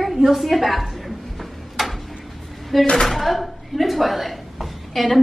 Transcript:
You'll see a bathroom. There's a tub and a toilet and a